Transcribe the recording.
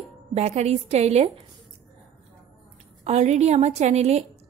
Bakery স্টাইলের। Already আমার চ্যানেলে